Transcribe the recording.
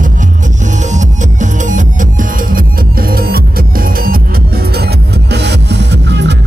(no speech)